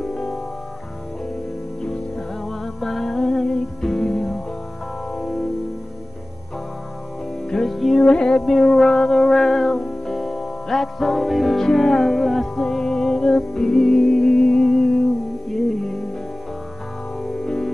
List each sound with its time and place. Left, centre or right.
0.0 s music: centre
1.8 s music: centre
2.4 s music: centre
7.4 s music: centre
8.0 s music: centre
17.2 s music: centre